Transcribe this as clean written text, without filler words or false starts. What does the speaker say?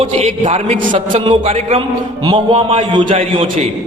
જ એક ધાર્મિક સત્સંગનો કાર્યક્રમ મહુવામાં યોજાઈ રહ્યો છે.